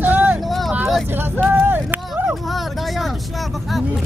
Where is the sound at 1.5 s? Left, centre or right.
Right.